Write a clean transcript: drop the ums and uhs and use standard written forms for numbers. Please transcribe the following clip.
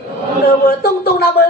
Eueuh tungtungna.